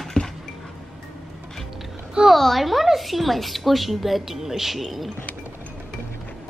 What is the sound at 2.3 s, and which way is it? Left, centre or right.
A woman's voice, centre.